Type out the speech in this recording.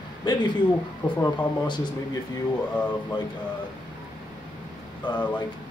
Maybe a few Performapal monsters, maybe a few of like.